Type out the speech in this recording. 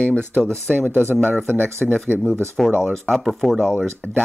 Is still the same. It doesn't matter if the next significant move is $4 up or $4 down.